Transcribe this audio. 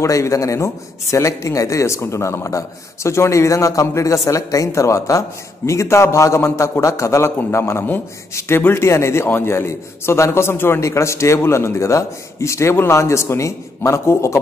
కూడా ఈ విధంగా నేను సెలెక్టింగ్ అయితే చేసుకుంటున్నాను అనమాట. సో చూడండి, ఈ విధంగా కంప్లీట్ గా సెలెక్ట్ అయిన తర్వాత మిగతా భాగం అంతా కూడా కదలకుండా మనము స్టెబిలిటీ అనేది ఆన్ చేయాలి. సో దానికోసం చూడండి, ఇక్కడ స్టేబుల్ అని ఉంది కదా, ఈ స్టేబుల్ ఆన్ చేసుకుని మనకు ఒక